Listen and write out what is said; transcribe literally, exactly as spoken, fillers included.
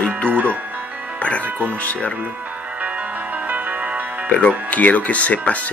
Duro para reconocerlo, pero quiero que sepas.